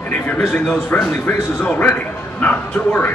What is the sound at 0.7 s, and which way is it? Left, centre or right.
A man's voice, centre.